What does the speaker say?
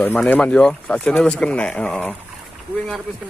Eman-eman yo, sakjane wis kenek, heeh. Kuwi ngarep wis.